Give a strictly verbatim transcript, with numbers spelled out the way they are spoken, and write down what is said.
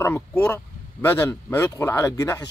من الكورة بدل ما يدخل على الجناح.